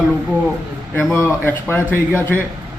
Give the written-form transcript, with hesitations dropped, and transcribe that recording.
લોકો એમાં એક્સપાયર થઈ ગયા છે.